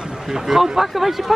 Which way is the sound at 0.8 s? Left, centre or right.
Centre.